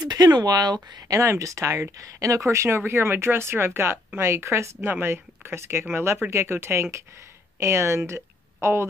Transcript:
It's been a while, and I'm just tired. And of course, you know, over here on my dresser, I've got my not my crested gecko, my leopard gecko tank, and all.